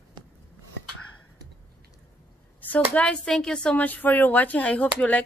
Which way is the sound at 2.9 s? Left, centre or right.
Centre.